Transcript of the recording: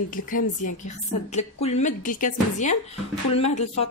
ندلكها مزيان، كيخصها تدلك، كل ما دلكات مزيان كل ما هاد.